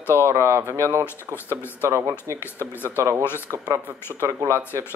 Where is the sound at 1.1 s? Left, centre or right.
Left.